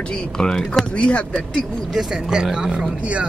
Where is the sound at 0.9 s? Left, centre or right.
Left.